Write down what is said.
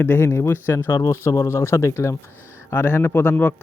দেখিনি, বুঝছেন, সর্বোচ্চ বড় জালসা দেখলাম। আর এখানে প্রধান বক্তা।